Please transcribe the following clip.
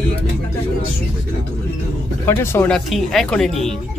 Qua ci sono eccole lì.